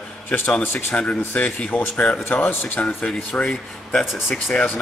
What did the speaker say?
Just on the 630 horsepower at the tyres, 633. That's at 6,000